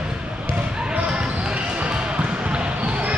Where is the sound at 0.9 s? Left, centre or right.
Right.